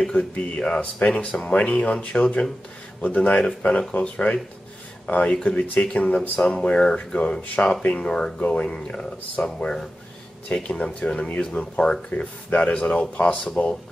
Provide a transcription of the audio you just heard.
You could be spending some money on children with the Knight of Pentacles, right? You could be taking them somewhere, going shopping or going somewhere, taking them to an amusement park if that is at all possible.